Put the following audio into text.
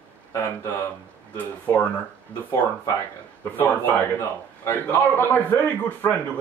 And the foreigner. The foreign faggot. The foreign faggot. No. My very good friend who